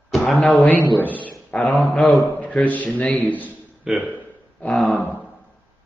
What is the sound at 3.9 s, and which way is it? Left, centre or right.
Speech, centre.